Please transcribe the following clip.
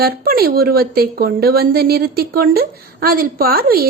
கற்பனை உருவத்தை கொண்டு வந்து நிறுத்தி கொண்டு அதில் பார்வையை